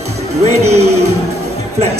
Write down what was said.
Ready, flex.